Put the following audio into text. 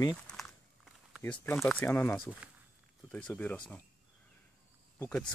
Jest plantacja ananasów. Tutaj sobie rosną. Phuket.